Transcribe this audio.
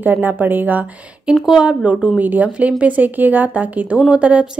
करना पड़ेगा। इनको आप लो to medium flame पे सेकिएगा ताकि दोनों तरफ से।